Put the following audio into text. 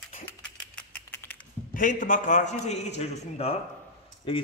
페인트 마카 흰색이 이게 제일 좋습니다. 여기.